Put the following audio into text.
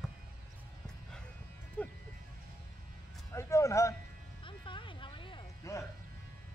How you doing, hon? I'm fine. How are you? Good.